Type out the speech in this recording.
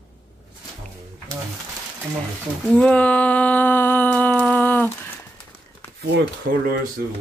우와. Four colors.